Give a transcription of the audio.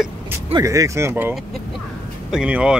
Look at XM, bro. Thinking he hard.